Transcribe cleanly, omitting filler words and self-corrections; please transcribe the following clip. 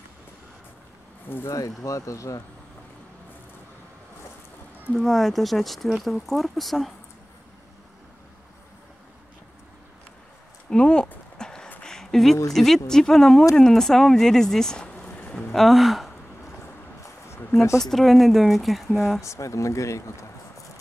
Да, и два этажа. Два этажа четвертого корпуса. Ну, вид типа на море, но на самом деле здесь на построенные домики, да. Смотри, там на горе кто-то.